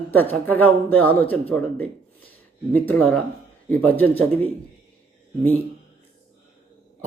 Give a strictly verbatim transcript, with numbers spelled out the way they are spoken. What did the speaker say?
ఎంత చక్కగా ఉందో ఆలోచన చూడండి మిత్రులారా. ఈ పద్యం చదివి మీ.